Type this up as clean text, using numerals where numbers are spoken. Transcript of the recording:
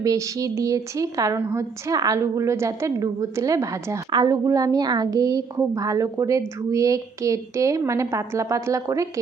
বেশি দিয়েছি, কারণ হচ্ছে আলুগুলো যাতে ডুবো তেলে ভাজা। আলুগুলো আমি আগেই খুব ভালো করে ধুয়ে কেটে, মানে পাতলা পাতলা করে।